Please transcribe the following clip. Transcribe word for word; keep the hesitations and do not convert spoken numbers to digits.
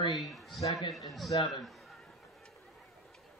Three, second and seven.